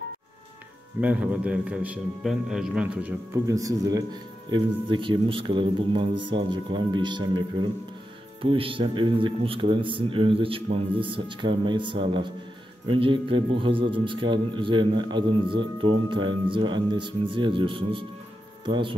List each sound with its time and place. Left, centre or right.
1.0 s a man's voice: centre; by 18.9 s right